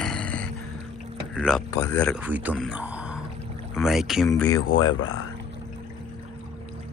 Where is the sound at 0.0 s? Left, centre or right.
Centre.